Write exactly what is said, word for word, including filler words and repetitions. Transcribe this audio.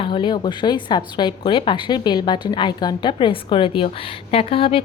তাহলে অবশ্যই সাবস্ক্রাইব করে পাশের বেল বাটন আইকনটা প্রেস করে দিও। দেখা হবে।